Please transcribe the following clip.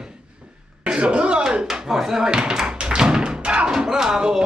Dai! Forza, vai! Ah, bravo!